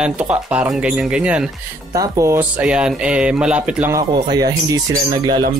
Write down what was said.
Tuka, parang ganyan-ganyan. Tapos, ayan, eh, malapit lang ako kaya hindi sila naglalam.